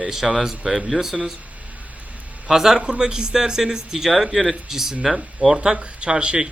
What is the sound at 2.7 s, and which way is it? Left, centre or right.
Speech, right.